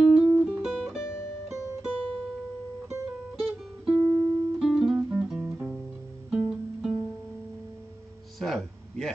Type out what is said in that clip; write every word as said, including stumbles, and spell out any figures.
So, yeah.